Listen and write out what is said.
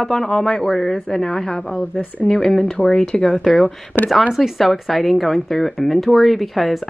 Up on all my orders, and now I have all of this new inventory to go through. But it's honestly so exciting going through inventory because